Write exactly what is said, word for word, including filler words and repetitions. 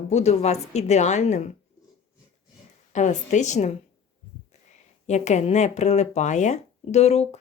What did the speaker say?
Буде у вас ідеальним, еластичним, яке не прилипає до рук.